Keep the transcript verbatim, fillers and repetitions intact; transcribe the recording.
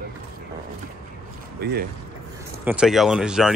Um, but yeah, I'm gonna take y'all on this journey.